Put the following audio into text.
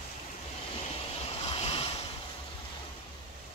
(no speech)